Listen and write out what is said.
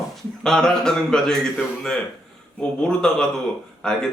알아가는 과정이기 때문에 뭐 모르다가도 알게.